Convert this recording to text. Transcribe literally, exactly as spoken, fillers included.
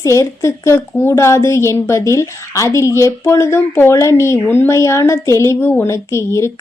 சேர்த்துக்க கூடாது என்பதில் அதில் எப்பொழுதும் போல நீ உண்மையான தெளிவு உனக்கு இருக்க.